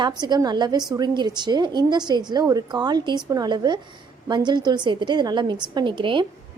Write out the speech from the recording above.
Capsicum நல்லாவே சுருங்கிருச்சு. இந்த ஸ்டேஜில் ஒரு 1/4 டீஸ்பூன் அளவு மஞ்சள் தூள் சேர்த்துட்டு இதை நல்லா மிக்ஸ் பண்ணிக்கிறேன்.